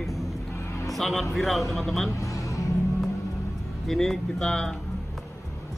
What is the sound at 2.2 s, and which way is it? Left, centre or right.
Music, left.